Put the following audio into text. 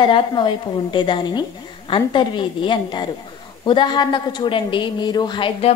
అంతరాత్మ వైపు ఉంటే దానిని అంతర్వీధి అంటారు. ఉదాహరణకు చూడండి, మీరు హైదరాబాద్.